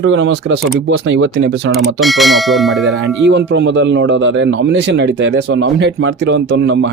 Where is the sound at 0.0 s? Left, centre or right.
Right.